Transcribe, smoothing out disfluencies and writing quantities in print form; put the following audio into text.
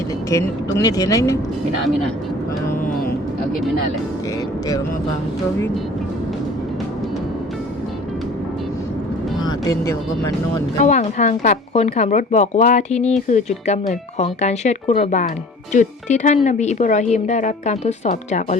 เทนตรงนี้เทนไหนเนี่ย มินามินา อ๋อ โอเคมินาเลย เดี๋ยวมาฟังตัววิ่ง มาเต้นเดียวก็มานอนกัน ระหว่างทางกลับคนขับรถบอกว่าที่นี่คือจุดกำเนิดของการเชือดกุรบาน จุดที่ท่านนบีอิบรอฮีมได้รับการทดสอบจากอัล